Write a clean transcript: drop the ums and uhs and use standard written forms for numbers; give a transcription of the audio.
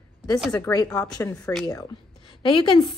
This is a great option for you. Now you can